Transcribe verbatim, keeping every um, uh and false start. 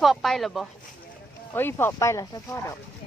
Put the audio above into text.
พ่อไปแล้วบ่ โอ้ยพ่อไปแล้วซะพ่อดอก